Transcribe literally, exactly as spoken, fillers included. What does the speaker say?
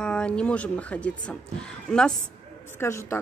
не можем находиться. У нас, скажу так,